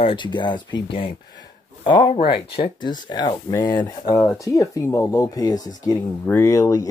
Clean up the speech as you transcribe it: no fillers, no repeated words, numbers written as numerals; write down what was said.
All right, you guys, peep game. All right, check this out, man. Teofimo Lopez is getting really